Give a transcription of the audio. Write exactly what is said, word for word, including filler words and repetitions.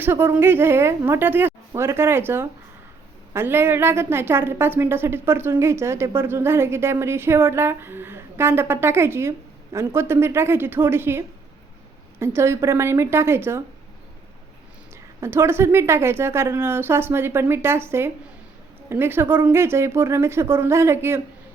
Mix करून घ्यायचं. हे मोठ्यात गॅस वर करायचं आणि लय वेळ लागत नाही, चार ते पाच मिनटासाठीच परतून घ्यायचं. ते परतून झालं की त्यामध्ये शेवटला कांदापात टाकायची आणि कोथिंबीर टाकायची थोडीशी आणि चवीप्रमाणे मीठ टाकायचं. आणि थोडंसंच मीठ टाकायचं, कारण सॉसमध्ये पण मीठ असते. आणि मिक्स करून घ्यायचं. हे पूर्ण मिक्स करून झालं की.